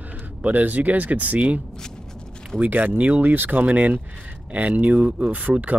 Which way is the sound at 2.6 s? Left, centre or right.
Right.